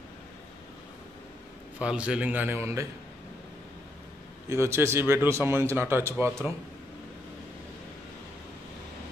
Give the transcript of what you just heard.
Fall ceiling కానివ్వండి. ఇది వచ్చేసి బెడ్రూమ్ సంబంధించిన అటాచ్ బాత్రూమ్.